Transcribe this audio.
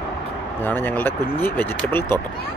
ഇതാണ് ഞങ്ങളുടെ കുഞ്ഞി വെജിറ്റബിൾ തോട്ടം.